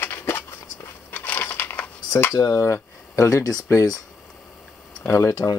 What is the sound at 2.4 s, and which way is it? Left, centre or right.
Speech, left.